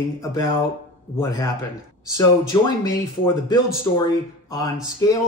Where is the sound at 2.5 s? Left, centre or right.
Centre.